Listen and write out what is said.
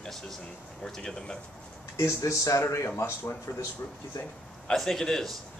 Weaknesses and work to get them better. Is this Saturday a must-win for this group, do you think? I think it is.